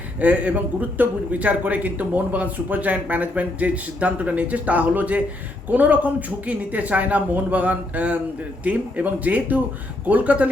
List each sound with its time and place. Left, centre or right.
0.2 s speech: right